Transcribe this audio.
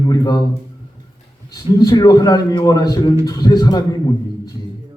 우리가 진실로 하나님이 원하시는 두세 사람이 모임인지.